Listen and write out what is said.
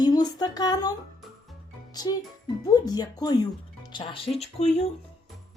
Стаканом чи будь-якою чашечкою.